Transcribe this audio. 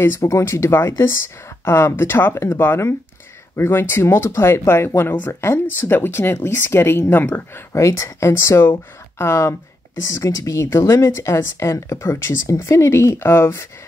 Is we're going to divide this, the top and the bottom. We're going to multiply it by 1 over n so that we can at least get a number, right? And so this is going to be the limit as n approaches infinity of